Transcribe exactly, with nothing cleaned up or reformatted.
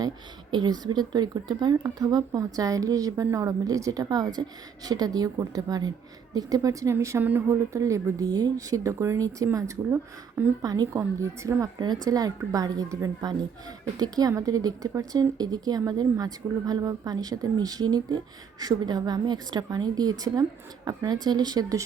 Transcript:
এই রেসিপিটা তৈরি করতে পারেন, অথবা পচা ইলিশ বা নরম ইলিশ যেটা পাওয়া যায় সেটা দিয়েও করতে পারেন। দেখতে পাচ্ছেন আমি সামান্য হলুদ আর লেবু দিয়ে সিদ্ধ করে নিচ্ছি মাছগুলো। আমি পানি কম দিয়েছিলাম, আপনারা চাইলে আর একটু বাড়িয়ে দেবেন পানি। এতে কি আমাদের দেখতে পাচ্ছেন এদিকে আমাদের মাছগুলো ভালোভাবে পানির সাথে মিশিয়ে নিতে সুবিধা হবে। আমি এক্সট্রা পানি দিয়েছিলাম, আপনারা চাইলে সেদ্ধ।